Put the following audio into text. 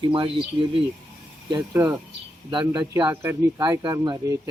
मागितलेली, त्याचं दंडाची आकारणी काय करणार आहे?